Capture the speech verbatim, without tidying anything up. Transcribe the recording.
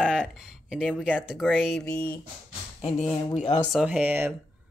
And then we got the gravy. And then we also have